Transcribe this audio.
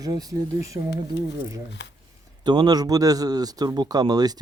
Вже в следующем году урожай. То воно ж буде з турбуками листя.